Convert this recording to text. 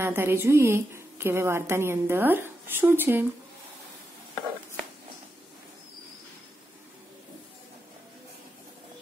આધારે જોઈએ કે હવે વાર્તાની અંદર શું છે.